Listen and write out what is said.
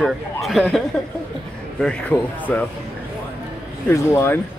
Very cool. So here's the line.